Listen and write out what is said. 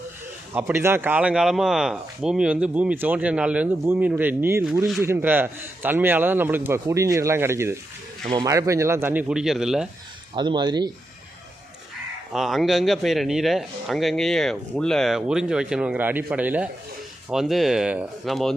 அப்படி தான் காலங்காலமாக பூமி வந்து பூமி தோன்றிய நாள்லேருந்து பூமியினுடைய நீர் உறிஞ்சுகின்ற தன்மையால் தான் நம்மளுக்கு இப்போ குடிநீர்லாம் கிடைக்கிது. நம்ம மழை பெஞ்செல்லாம் தண்ணி குடிக்கிறது இல்லை. அது மாதிரி அங்கங்கே பெய்கிற நீரை அங்கங்கேயே உள்ளே உறிஞ்சி வைக்கணுங்கிற அடிப்படையில் வந்து நம்ம வந்து.